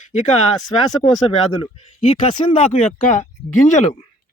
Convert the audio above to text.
ఇక శ్వాసకోశ వ్యాధులు, ఈ కసిందాకు యొక్క గింజలు.